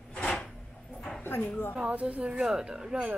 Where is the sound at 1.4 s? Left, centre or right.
Left.